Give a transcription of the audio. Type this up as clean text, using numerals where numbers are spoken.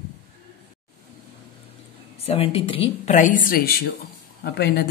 73, price ratio. அப்போ என்னது?